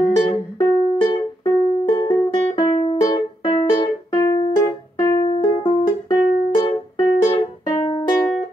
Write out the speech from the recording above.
(no speech)